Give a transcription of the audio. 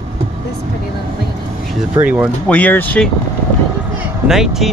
This pretty little lady. She's a pretty one. What year is she? 96.